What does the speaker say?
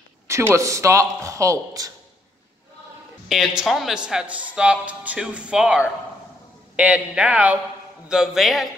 To a stop halt. And Thomas had stopped too far. And now the van